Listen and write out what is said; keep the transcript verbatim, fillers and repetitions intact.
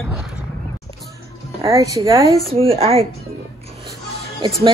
All right, you guys, we I it's